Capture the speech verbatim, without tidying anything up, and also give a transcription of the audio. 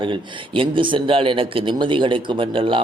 எங்கு சென்றால் எனக்கு நிம்மதி கிடைக்கும் என்றெல்லாம்.